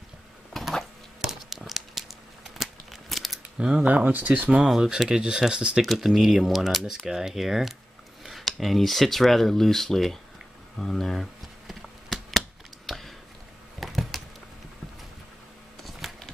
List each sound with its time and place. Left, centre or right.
0.5 s a sound: centre
1.2 s crumpling: centre
3.5 s speech: centre
3.8 s speech: right
4.6 s speech: centre
5.8 s speech: centre
11.6 s a sound: centre
16.0 s clip-clop: centre